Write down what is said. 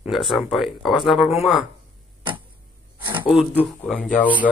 Nggak sampai. Awas nabrak rumah. Uduh, kurang jauh guys.